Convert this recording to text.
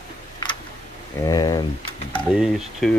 And these two